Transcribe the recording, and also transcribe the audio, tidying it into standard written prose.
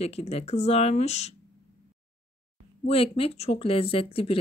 Şekilde kızarmış. Bu ekmek çok lezzetli bir